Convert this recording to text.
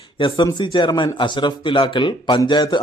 SMC chairman Ashraf Pilakkal, panchayat.